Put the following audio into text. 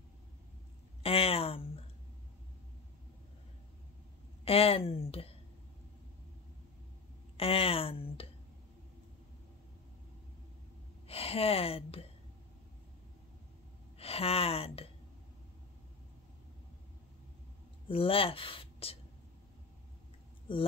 Am. End. And. Head. Had. Left.